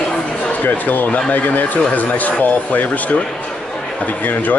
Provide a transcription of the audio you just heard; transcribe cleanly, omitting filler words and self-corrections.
It's good. It's got a little nutmeg in there too. It has a nice fall flavors to it. I think you're going to enjoy it.